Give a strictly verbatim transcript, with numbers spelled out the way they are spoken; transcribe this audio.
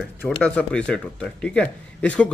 छोटा सा प्रीसेट होता है, ठीक है। इसको।